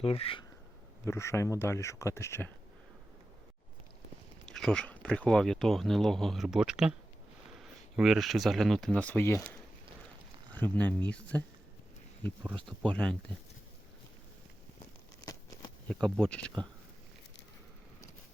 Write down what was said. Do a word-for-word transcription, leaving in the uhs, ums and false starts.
Тож, вирушаємо далі шукати ще. Що ж, приховав я того гнилого грибочка і вирішив заглянути на своє грибне місце. І просто погляньте, яка бочечка.